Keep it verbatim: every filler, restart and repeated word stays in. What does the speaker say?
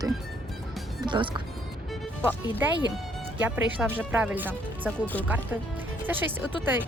Будь ласка. По ідеї, я прийшла вже правильно за Google картою. Це щось отут.